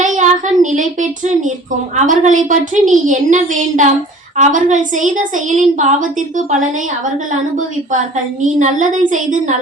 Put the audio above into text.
நிலையாக நிலை பெற்று நிற்கும். அவர்களை பற்றி நீ என்ன வேண்டாம். அவர்கள் செய்த செயலின் பாவத்திற்கு பலனை அவர்கள் அனுபவிப்பார்கள். நீ நல்லதை செய்து.